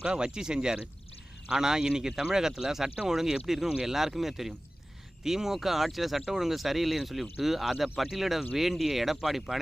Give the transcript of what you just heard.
வச்சு செஞ்சார். ஆனால் இன்றைக்கி தமிழகத்தில் சட்டம் ஒழுங்கு எப்படி இருக்குன்னு உங்கள் எல்லாருக்குமே தெரியும். திமுக ஆட்சியில் சட்டம் ஒழுங்கு சரியில்லைன்னு சொல்லிவிட்டு அதை பட்டியலிட வேண்டிய எடப்பாடி.